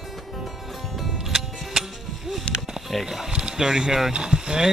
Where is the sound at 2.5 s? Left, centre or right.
Left.